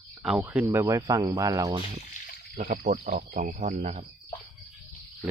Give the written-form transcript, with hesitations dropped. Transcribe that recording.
เอาขึ้นไปไว้ฝั่งบ้านเรานะครับ แล้วก็ปลดออกสองท่อนนะครับ